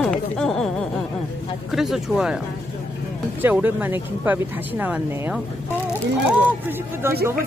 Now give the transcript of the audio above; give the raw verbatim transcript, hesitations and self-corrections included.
어, 어, 어, 어, 어. 그래서 좋아요. 진짜 오랜만에 김밥이 다시 나왔네요. 어, 구십구 원 너무.